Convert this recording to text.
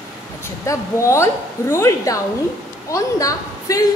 আচ্ছা, the ball roll down on the field.